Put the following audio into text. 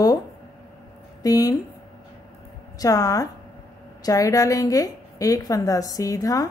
2 3 4 चाय डालेंगे, एक फंदा सीधा।